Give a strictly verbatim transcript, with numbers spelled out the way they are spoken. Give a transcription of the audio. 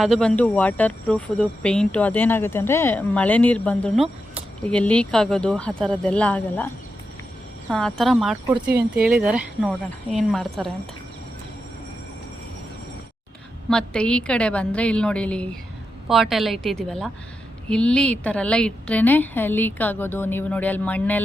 ಅದು ಬಂದು water ಪ್ರೂಫ್ದು paint. ಅದೇನಾಗುತ್ತೆ ಅಂದರೆ ಮಳೆ ನೀರು ಬಂದ್ರೂ ಹೀಗೆ ಲೀಕ್ ಆಗೋದು ಆ ಥರದ್ದೆಲ್ಲ ಆಗಲ್ಲ. ಆ ಥರ ಮಾಡಿಕೊಡ್ತೀವಿ ಅಂತ ಹೇಳಿದ್ದಾರೆ, ನೋಡೋಣ ಏನು ಮಾಡ್ತಾರೆ ಅಂತ. ಮತ್ತು ಈ ಕಡೆ ಬಂದರೆ ಇಲ್ಲಿ ನೋಡಿ, ಇಲ್ಲಿ ಪಾಟೆಲ್ಲ ಇಟ್ಟಿದ್ದೀವಲ್ಲ, ಇಲ್ಲಿ ಈ ಥರ ಎಲ್ಲ ಇಟ್ಟರೆ ಲೀಕ್ ಆಗೋದು. ನೀವು ನೋಡಿ ಅಲ್ಲಿ ಮಣ್ಣೆಲ್ಲ.